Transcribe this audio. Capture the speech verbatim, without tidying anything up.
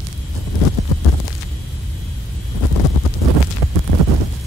(no speech)